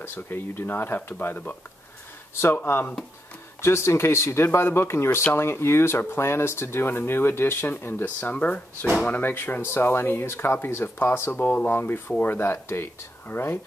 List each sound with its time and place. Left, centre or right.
0.0 s speech: left
11.4 s speech: left